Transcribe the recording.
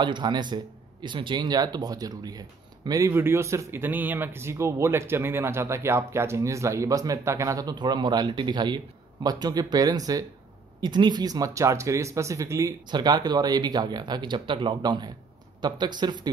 उठाने से इसमें चेंज आए तो बहुत ज़रूरी है। मेरी वीडियो सिर्फ इतनी ही है, मैं किसी को वो लेक्चर नहीं देना चाहता कि आप क्या चेंजेस लाइए, बस मैं इतना कहना चाहता हूँ थोड़ा मोरालिटी दिखाइए। बच्चों के पेरेंट्स से इतनी फीस मत चार्ज करिए। स्पेसिफिकली सरकार के द्वारा ये भी कहा गया था कि जब तक लॉकडाउन है तब तक सिर्फ।